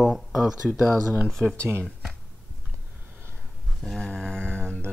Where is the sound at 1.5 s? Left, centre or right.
Right.